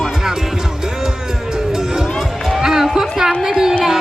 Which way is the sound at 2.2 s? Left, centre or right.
Centre.